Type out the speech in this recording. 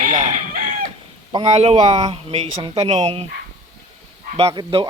Nila. Pangalawa, may isang tanong, bakit daw